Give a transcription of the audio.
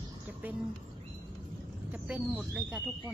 จะเป็นหมดเลยจ้ะทุกคน